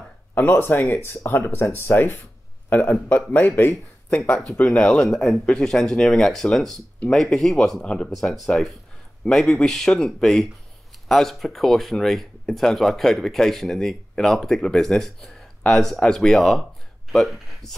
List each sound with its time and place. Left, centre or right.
0.4 s a man's voice: left
8.1 s speech: centre